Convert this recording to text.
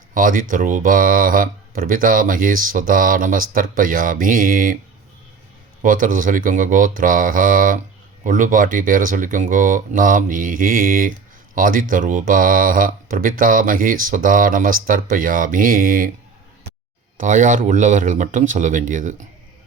ஆதித்தரூபாக பிரபிதாமகி ஸ்வதா நமஸ்தர்ப்பயாமி. கோத்திரத்தை சொல்லிக்கோங்க. கோத்ராக கொள்ளுப்பாட்டி பேரை சொல்லிக்கோங்கோ. நாம் நீஹி ஆதித்தரூபாக பிரபிதாமகி ஸ்வதா நமஸ்தர்ப்பயாமி. தாயார் உள்ளவர்கள் மட்டும் சொல்ல வேண்டியது.